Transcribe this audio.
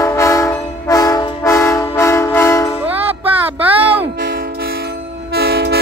Opa, bom!